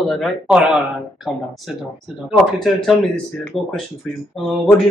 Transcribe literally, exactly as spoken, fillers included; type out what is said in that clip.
That, right? Alright, alright, calm down. Sit down, sit down. Okay, tell, tell me this here. I got a question for you. Uh, what do you